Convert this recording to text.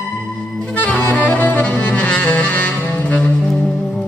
(no speech)